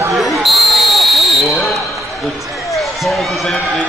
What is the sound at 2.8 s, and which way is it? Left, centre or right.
Speech, centre.